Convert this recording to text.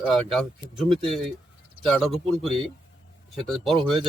গাছ জমিতে চারাটা রোপণ করি সেটা বড় হয়ে যায়।